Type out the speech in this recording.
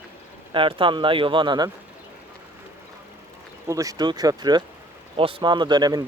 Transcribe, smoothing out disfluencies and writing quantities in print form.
Ertan'la Yovana'nın buluştuğu köprü Osmanlı döneminde.